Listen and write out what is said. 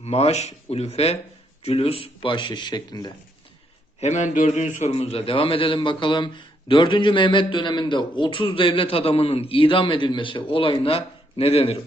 Maaş, ulufe, cülus, bahşiş şeklinde. Hemen dördüncü sorumuza devam edelim bakalım. 4. Mehmet döneminde 30 devlet adamının idam edilmesi olayına ne denir?